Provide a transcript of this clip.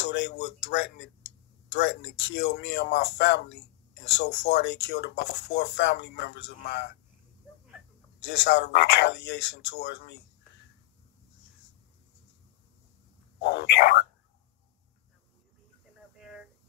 They would threaten to kill me and my family, and so far they killed about 4 family members of mine, just out of retaliation towards me. Okay. You beefing up there?